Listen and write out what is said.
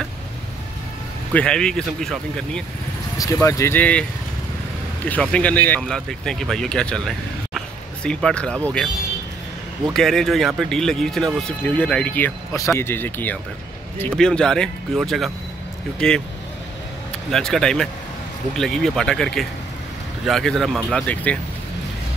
कोई हैवी किस्म की शॉपिंग करनी है। इसके बाद जे की शॉपिंग करने के मामला देखते हैं कि भाइयों क्या चल रहे हैं। सीन पार्ट ख़राब हो गया। वो कह रहे हैं जो यहाँ पे डील लगी हुई थी ना वो सिर्फ new year night की है और ये जे की यहाँ पर। अभी हम जा रहे हैं कोई और जगह क्योंकि लंच का टाइम है, भूख लगी हुई है पाटा करके, तो जाके ज़रा मामला देखते हैं।